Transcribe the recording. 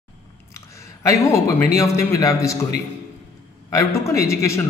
I hope many of them will have this query. I have took an education